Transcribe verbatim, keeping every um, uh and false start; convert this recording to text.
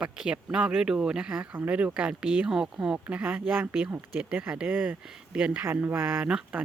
ปักเขียบนอกฤดูนะคะ ของฤดูกาลปี หกหก นะคะ ย่างปี หกเจ็ดเด้อค่ะเด้อเดือนธันวาเนาะตอน